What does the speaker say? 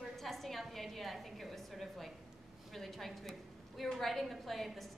Were testing out the idea. I think it was sort of like really trying to, we were writing the play at the